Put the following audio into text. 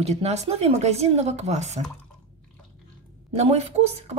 Будет на основе магазинного кваса. На мой вкус,